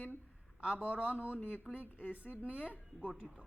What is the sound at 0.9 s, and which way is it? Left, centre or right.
A woman's voice, left.